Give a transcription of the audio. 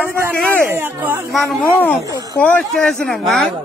మనము పోస్ట్ చేసినామా?